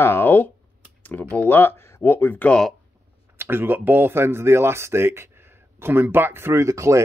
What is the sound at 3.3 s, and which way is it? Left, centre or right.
Speech, right.